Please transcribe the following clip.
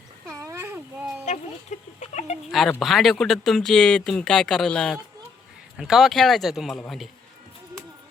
अरे भांडे कुठं तुमचे? तुम्ही काय करायला आणि कवा खेळायचं आहे तुम्हाला भांडे?